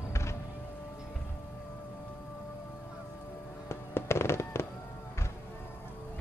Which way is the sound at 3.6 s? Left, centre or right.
Left.